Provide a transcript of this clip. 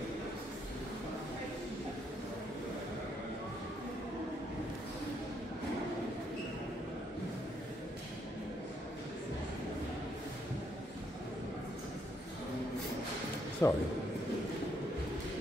Sorry.